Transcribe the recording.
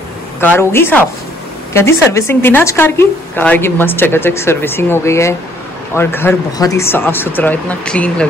Car होगी साफ, क्या थी सर्विसिंग थी ना आज कार की? कार की मस्त चकाचक सर्विसिंग हो गई है और घर बहुत ही साफ सुथरा, इतना क्लीन लग।